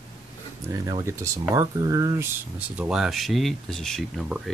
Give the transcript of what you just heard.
And now we get to some markers. This is the last sheet. This is sheet number